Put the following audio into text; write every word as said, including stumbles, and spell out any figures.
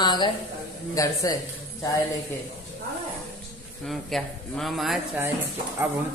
आ गए घर से चाय लेके। हम्म क्या मामा आए चाय लेके। अब हम।